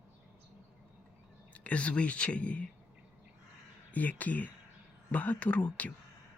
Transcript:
Звичаї, які багато років.